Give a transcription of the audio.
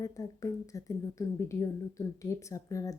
থাকবেন, যাতে নতুন ভিডিও নতুন টিপস আপনারা।